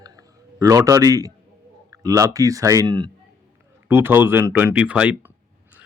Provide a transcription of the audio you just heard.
Lottery lucky sign 2025।